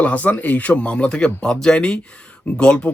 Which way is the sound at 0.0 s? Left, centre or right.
Left.